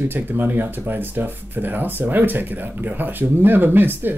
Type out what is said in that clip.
Would take the money out to buy the stuff for the house. So I would take it out and go, "Oh, she'll never miss this."